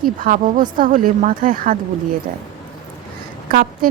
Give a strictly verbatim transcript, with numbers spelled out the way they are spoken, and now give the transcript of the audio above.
ভাব অবস্থা হলে মাথায় হাত বুলিয়ে দেয়। কাঁপতে।